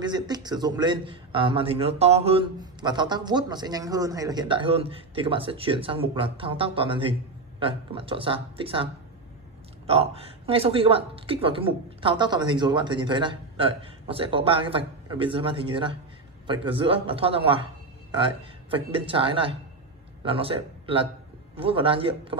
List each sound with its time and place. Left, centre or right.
0.0 s a man's voice: centre
9.8 s a man's voice: centre